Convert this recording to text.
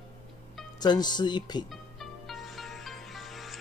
真是一品。